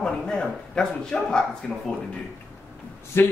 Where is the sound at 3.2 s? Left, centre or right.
Left.